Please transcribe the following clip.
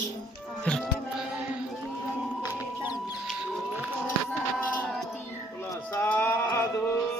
Sadhu.